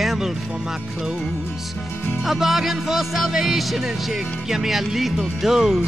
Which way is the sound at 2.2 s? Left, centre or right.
Centre.